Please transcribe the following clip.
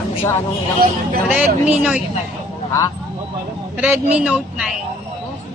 Sa anong ilang Redmi Note 9. Ha? Redmi Note 9.